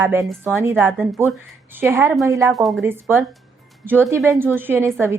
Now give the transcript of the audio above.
બેન સોની, રાધનપુર શહેર મહિલા કોંગ્રેસ પર જ્યોતિબેન જોશી અને સવિતા.